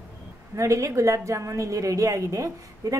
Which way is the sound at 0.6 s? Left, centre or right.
Right.